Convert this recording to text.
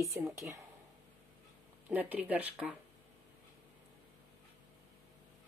Лесенки на 3 горшка.